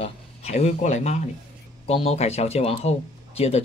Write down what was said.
还会过来骂你。光某改桥接完后，接着。